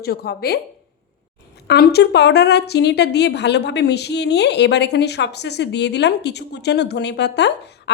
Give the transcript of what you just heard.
হবে। আমচুর পাউডার আর চিনিটা দিয়ে ভালোভাবে মিশিয়ে নিয়ে এবার এখানে সবশেষে দিয়ে দিলাম কিছু কুচানো ধনেপাতা।